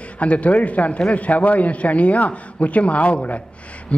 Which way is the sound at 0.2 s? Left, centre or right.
Left.